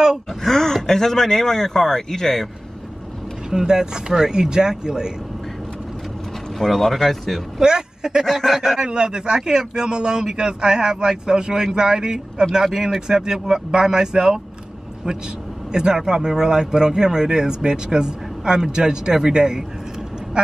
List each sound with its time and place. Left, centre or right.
0.3 s speech: centre
3.4 s a man's voice: centre
6.6 s speech: centre
7.6 s speech: right
8.8 s a man's voice: right